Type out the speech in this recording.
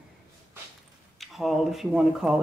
Hall, if you want to call